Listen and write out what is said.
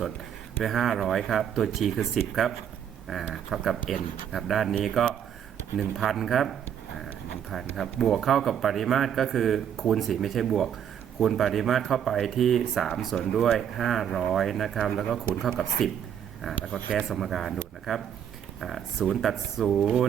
ส่วนด้วย 500 ครับ ตัว G คือ 10 ครับ เท่ากับ N ครับ ด้านนี้ก็ 1,000 ครับ1,000 ครับ บวกเข้ากับปริมาตรก็คือคูณสิไม่ใช่บวก คูณปริมาตรเข้าไปที่ 3 ส่วนด้วย 500 นะครับ แล้วก็คูณเข้ากับ 10แล้วก็แก้สมการดูนะครับ0ตัด0